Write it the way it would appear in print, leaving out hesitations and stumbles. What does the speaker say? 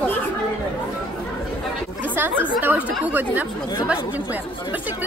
Do seansu zostało jeszcze pół godziny. Zobaczcie, dziękuję. Zobaczcie, jak to